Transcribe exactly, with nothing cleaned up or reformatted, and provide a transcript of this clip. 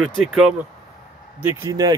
Le T-Com décliné.